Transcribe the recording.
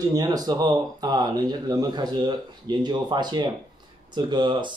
几年的时候啊，人们开始研究发现，这个。